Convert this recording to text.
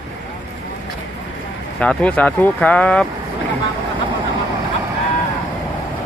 สาธุสาธุครับ